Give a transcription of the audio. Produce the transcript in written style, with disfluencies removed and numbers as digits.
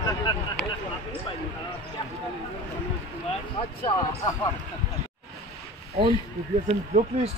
Und wir sind glücklich.